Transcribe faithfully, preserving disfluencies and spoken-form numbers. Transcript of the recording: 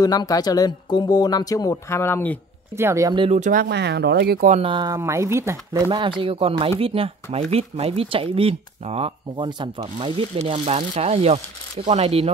Từ năm cái trở lên, combo năm chiếc một, hai mươi lăm nghìn. Tiếp theo thì em lên luôn cho bác mã hàng đó là cái con máy vít này. Lên mã em sẽ cái con máy vít nhá, máy vít, máy vít chạy pin. Đó, một con sản phẩm máy vít bên em bán khá là nhiều. Cái con này thì nó